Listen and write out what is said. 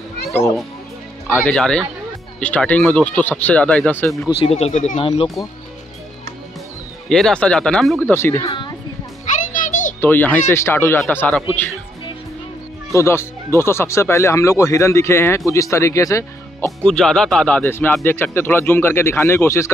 तो आगे जा रहे हैं। स्टार्टिंग में दोस्तों सबसे ज़्यादा इधर से बिल्कुल सीधे चल के देखना है हम लोग को। यही रास्ता जाता है ना हम लोग की तरफ सीधे, तो यहीं से स्टार्ट हो जाता सारा कुछ। तो दोस्तों सबसे पहले हम लोग को हिरन दिखे हैं कुछ इस तरीके से, और कुछ ज़्यादा तादाद है इसमें, आप देख सकते हैं। थोड़ा जूम करके दिखाने की कोशिश।